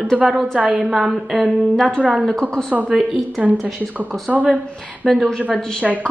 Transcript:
Dwa rodzaje mam, naturalny kokosowy i ten też jest kokosowy. Będę używać dzisiaj.